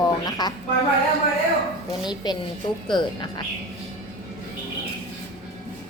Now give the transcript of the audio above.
องนะคะ ตัวนี้เป็นตู้เกิดนะคะ